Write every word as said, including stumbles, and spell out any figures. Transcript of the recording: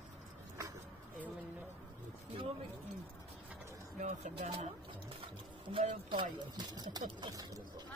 No, no, sagana. Meron pa.